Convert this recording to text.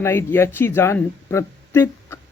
नाहीत याची जाण प्रत्येक.